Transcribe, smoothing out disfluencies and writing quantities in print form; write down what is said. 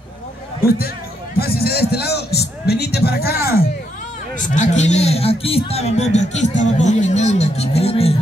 Usted, pásese de este lado, venite para acá. Aquí ve, aquí estaba vos, aquí estaba vos, aquí quédate, aquí quédate.